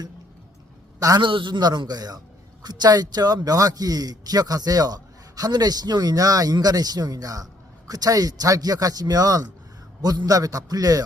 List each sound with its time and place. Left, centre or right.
0.9 s a man's voice: right